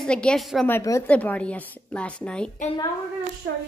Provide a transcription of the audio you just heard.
The gift from my birthday party last night. And now we're going to show you.